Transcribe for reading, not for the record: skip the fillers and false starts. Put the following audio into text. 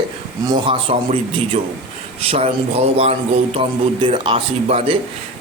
মহাসমৃদ্ধি যোগ। স্বয়ং ভগবান গৌতম বুদ্ধের আশীর্বাদে।